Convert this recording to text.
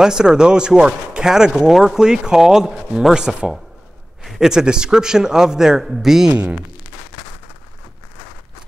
Blessed are those who are categorically called merciful. It's a description of their being.